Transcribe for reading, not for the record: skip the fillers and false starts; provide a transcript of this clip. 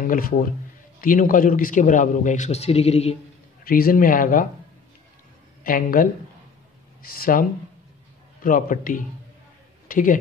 Angle 4, तीनों का जोड़ किसके बराबर होगा, 180 डिग्री के। रीज़न में आएगा angle sum property, ठीक है।